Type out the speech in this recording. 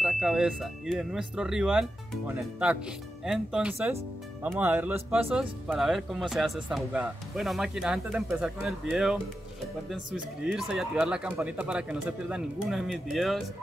Cabeza y de nuestro rival con el taco. Entonces vamos a ver los pasos para ver cómo se hace esta jugada. Bueno, máquinas, antes de empezar con el video, recuerden suscribirse y activar la campanita para que no se pierdan ninguno de mis videos.